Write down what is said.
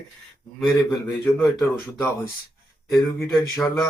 মেরে ফেলবে, এই জন্য এটার ওষুধ দেওয়া হয়েছে। এই রোগীটা ইনশাআল্লাহ।